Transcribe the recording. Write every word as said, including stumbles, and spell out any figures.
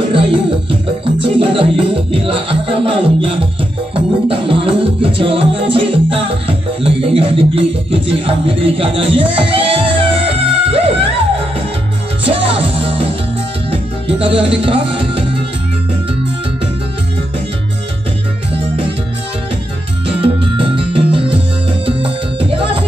Merayu, kucing merayu bila ada maunya. Ku tak mau kecolongan cinta. Lengah dikit kucing ambil ikannya. Yeah! Siap. Kita goyang TikTok.